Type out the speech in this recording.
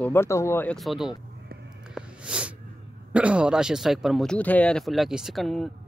बढ़ता हुआ 102। राशिद स्ट्राइक पर मौजूद है। आरिफुल्लाह की सेकंड।